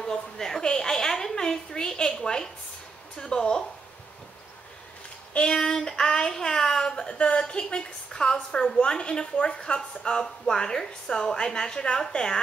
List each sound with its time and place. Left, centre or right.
0.0 s a sound: centre
3.3 s a woman's voice: left
5.3 s speech: left
5.6 s a woman's voice: centre